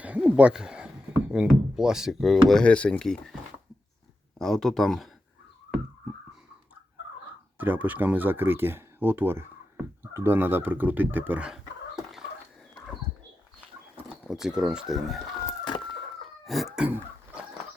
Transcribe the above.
Ну, бак, він пластиковий, легесенький. А ото там тряпочками закриті отвори. Туди треба прикрутити тепер оці кронштейни.